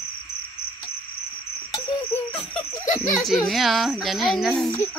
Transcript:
Ntsim nws os, cas nej.